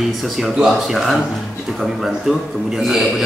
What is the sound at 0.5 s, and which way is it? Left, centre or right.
Speech, centre.